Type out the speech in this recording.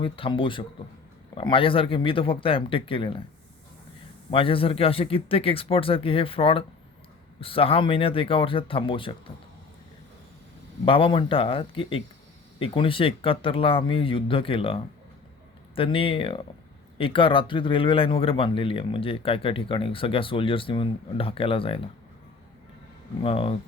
थांबवू शकतो. माझ्यासारखे, मी तर फक्त MTech केलेलं आहे, माझ्यासारखे असे कित्येक एक्सपर्ट्स आहेत की हे फ्रॉड 6 महिन्यात, एका वर्षात थांबवू शकतात. बाबा म्हणतात की 1971ला आम्ही युद्ध केलं, त्यांनी एका रात्रीत रेल्वे लाईन वगैरे बांधलेली आहे, म्हणजे काय काय ठिकाणी सगळ्या सोल्जर्सनी मिळून ढाक्याला जायला.